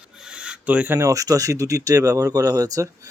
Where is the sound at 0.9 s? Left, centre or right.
Right.